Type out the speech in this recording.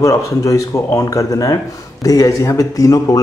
Option जो है इसको ऑन कर देना है। देखिए गाइस यहाँ पे तीनों प्रॉब्लम।